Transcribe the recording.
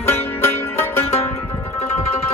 (no speech)